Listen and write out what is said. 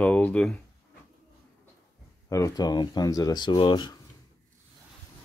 Otaqlıdır. Hər otağın pəncərəsi var.